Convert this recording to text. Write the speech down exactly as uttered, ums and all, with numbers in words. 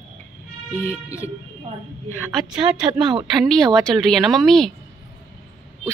ये ये अच्छा छत में ठंडी हवा चल रही है ना मम्मी।